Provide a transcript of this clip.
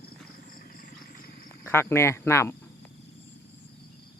คักแน่น้ำ